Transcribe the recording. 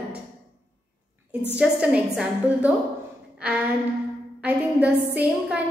It's just an example though, and I think the same kind